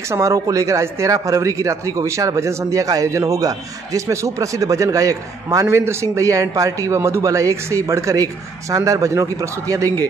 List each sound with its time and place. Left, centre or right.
0.1 s a man's voice: right